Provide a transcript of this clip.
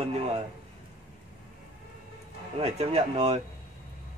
Nhưng mà vẫn phải chấp nhận thôi.